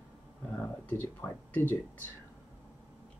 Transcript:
digit by digit.